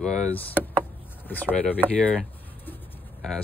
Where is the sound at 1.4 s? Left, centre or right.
Centre.